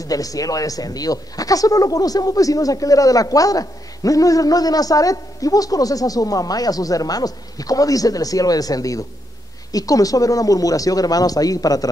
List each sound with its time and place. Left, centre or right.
0.0 s speech: left